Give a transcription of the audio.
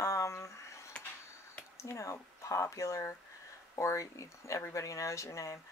you know, popular or everybody knows your name.